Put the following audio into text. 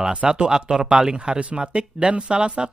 Salah satu aktor paling karismatik dan salah satu